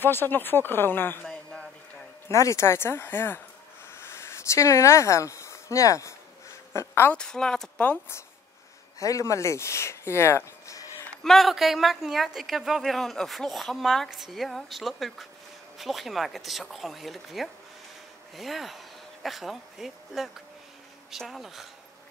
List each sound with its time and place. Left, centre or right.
0.0 s speech: left
1.2 s a sound: centre
2.2 s speech: left
3.9 s a sound: left
6.7 s speech: left
7.2 s a woman's voice: centre
9.0 s speech: left
11.2 s speech: centre